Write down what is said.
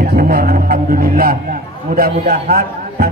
Semua alhamdulillah. Mudah-mudahan.